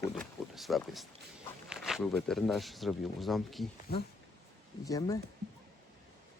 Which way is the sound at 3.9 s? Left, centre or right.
Left.